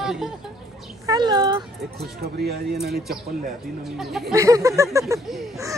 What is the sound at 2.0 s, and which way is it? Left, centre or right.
Speech, right.